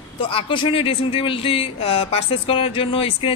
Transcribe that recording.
তো আকর্ষণীয় ড্রেসিং টেবিলটি পারচেস করার জন্য স্ক্রিনে।